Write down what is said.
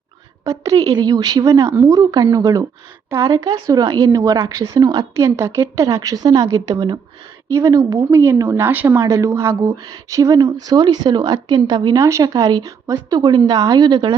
ಪತ್ರೆ ಎಲೆಯು ಶಿವನ ಮೂರು ಕಣ್ಣುಗಳು. ತಾರಕಾಸುರ ಎನ್ನುವ ರಾಕ್ಷಸನು ಅತ್ಯಂತ ಕೆಟ್ಟ ರಾಕ್ಷಸನಾಗಿದ್ದವನು. ಇವನು ಭೂಮಿಯನ್ನು ನಾಶ ಮಾಡಲು ಹಾಗೂ ಶಿವನು ಸೋಲಿಸಲು ಅತ್ಯಂತ ವಿನಾಶಕಾರಿ ವಸ್ತುಗಳಿಂದ ಆಯುಧಗಳನ್ನು.